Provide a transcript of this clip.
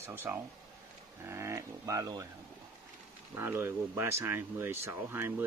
66. Đấy, bộ ba lồi, ba lồi gồm 3 size 16, 20.